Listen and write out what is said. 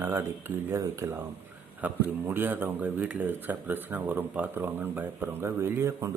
அது கீழே வைக்கலாம். அப்படி முடியாதவங்க, வீட்டில் வச்சா பிரச்சனை வரும் பார்த்துருவாங்கன்னு பயப்படுறவங்க வெளியே கொண்டு.